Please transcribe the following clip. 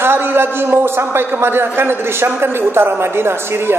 Hari lagi mau sampai ke Madinah, kan negeri Syam kan di utara Madinah, Syria.